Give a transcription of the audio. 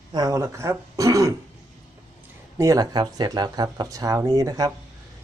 เอาละครับ นี่แหละครับเสร็จแล้วครับกับเช้านี้นะครับ